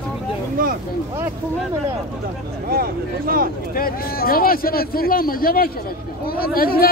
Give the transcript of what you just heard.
Yavaş yavaş kullanma, yavaş yavaş.